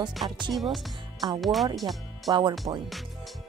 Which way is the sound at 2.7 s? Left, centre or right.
Right.